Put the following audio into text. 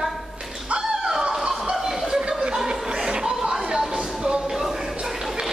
Aa! Çok affedersin. Aman yanlışlıkla oldu. Çok.